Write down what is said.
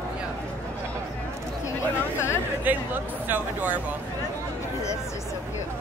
They look so adorable. That's just so cute.